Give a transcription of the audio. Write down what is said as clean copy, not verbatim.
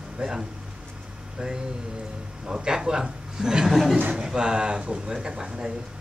Với anh, với nội các của anh và cùng với các bạn ở đây.